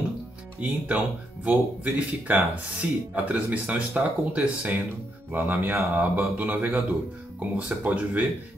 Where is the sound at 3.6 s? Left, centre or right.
Centre.